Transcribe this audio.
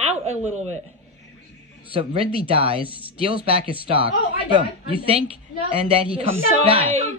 Out a little bit. So Ridley dies, steals back his stock. Boom. Oh, I died. You think, No. and then he comes back.